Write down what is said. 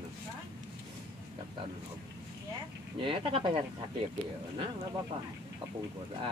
Tiap tahun oge. Nya eta ka pasar sakieu-kieu nah bapak kapungkur.